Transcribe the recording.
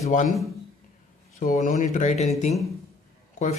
1, so no need to write anything.